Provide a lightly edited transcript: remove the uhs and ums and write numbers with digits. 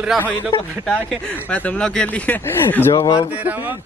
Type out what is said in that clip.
रहा हूँ, ये लोग को हटा के मैं तुम लोग के लिए जॉब दे रहा हूँ।